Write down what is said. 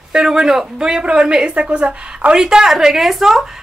Pero bueno, voy a probarme esta cosa. Ahorita regreso.